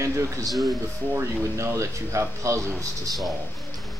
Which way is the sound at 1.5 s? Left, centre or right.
Right.